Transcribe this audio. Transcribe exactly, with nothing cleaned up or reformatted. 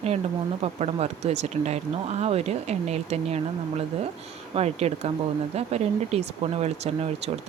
രണ്ട് മൂന്ന് പപ്പടം വറുത്ത് വെച്ചിട്ടുണ്ടായിരുന്നു. ആ ഒരു എണ്ണയിൽ തന്നെയാണ് നമ്മളിത് വഴറ്റിയെടുക്കാൻ പോകുന്നത്. അപ്പോൾ രണ്ട് ടീസ്പൂൺ വെളിച്ചെണ്ണ ഒഴിച്ചു കൊടുത്ത്.